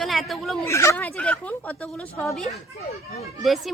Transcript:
এতগুলো মুরগি নেওয়া হয়েছে, দেখুন কতগুলো, সবই দেশি।